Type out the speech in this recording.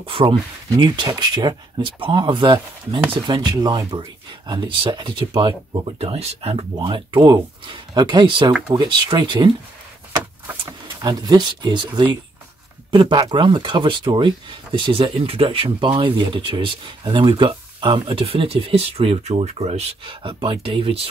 From New Texture, and it's part of the Men's Adventure Library, and it's edited by Robert Dyce and Wyatt Doyle. Okay, so we'll get straight in, and this is the bit of background, the cover story. This is an introduction by the editors, and then we've got a definitive history of George Grosz by David.